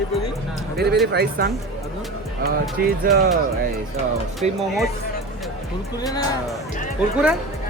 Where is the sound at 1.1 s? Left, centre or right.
Right.